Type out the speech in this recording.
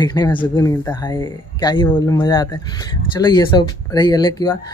देखने में सुकून मिलता है, क्या ही बोलूँ, मज़ा आता है। चलो ये सब रही अलग की बात।